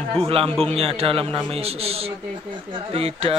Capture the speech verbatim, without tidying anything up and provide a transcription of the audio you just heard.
Sembuh lambungnya dalam nama Yesus. Tidak.